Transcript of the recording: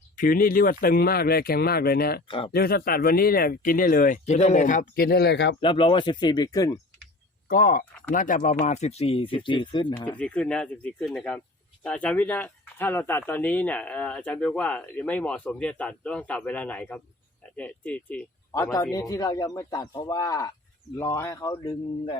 ผิวนี่เรียกว่าตึงมากเลยแข็งมากเลยนะ ครับ เรียกว่าถ้าตัดวันนี้เนี่ยกินได้เลย กินได้เลยครับ กินได้เลยครับ รับรองว่า14 บิดขึ้น ก็น่าจะประมาณ14 14ขึ้นนะฮะ 14ขึ้นนะ14ขึ้นนะครับแต่อาจารย์วิทย์นะถ้าเราตัดตอนนี้เนี่ยอาจารย์บอกว่ายังไม่เหมาะสมที่จะตัดต้องตัดเวลาไหนครับที่ อ๋อตอนนี้ที่เรายังไม่ตัดเพราะว่ารอให้เขาดึง